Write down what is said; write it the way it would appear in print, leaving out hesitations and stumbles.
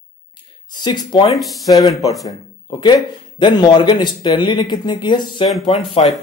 6.7%। Okay, then Morgan Stanley ने कितने की है? 7.5।